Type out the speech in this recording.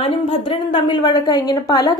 ഞാനും ഭദ്രനും തമ്മിൽ വഴക്ക്, ഇങ്ങനെ പല